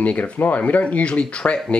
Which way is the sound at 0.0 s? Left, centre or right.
Left.